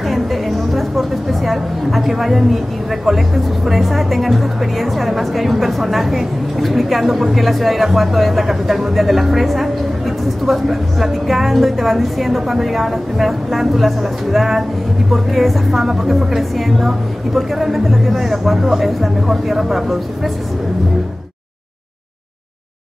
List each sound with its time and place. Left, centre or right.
0.1 s music: centre
3.6 s speech: centre